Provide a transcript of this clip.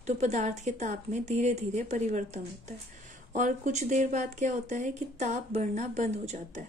तो पदार्थ के ताप में धीरे धीरे परिवर्तन होता है और कुछ देर बाद क्या होता है कि ताप बढ़ना बंद हो जाता है।